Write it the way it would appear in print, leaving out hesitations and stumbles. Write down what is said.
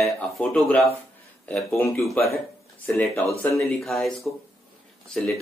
A photograph pome के ऊपर है, सिले टॉल्सन ने लिखा है इसको। सिले।